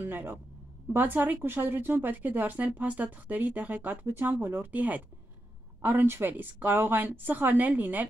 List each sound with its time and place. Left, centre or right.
0.0 s speech: right